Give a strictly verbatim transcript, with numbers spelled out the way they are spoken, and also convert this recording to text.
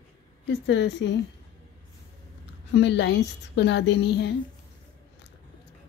इस तरह से हमें लाइंस बना देनी है।